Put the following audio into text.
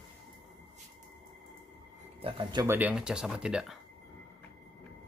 Kita akan coba dia ngecas apa tidak.